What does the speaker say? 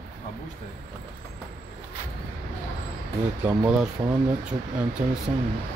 Ha bu işte. Evet, lambalar falan da çok enteresan.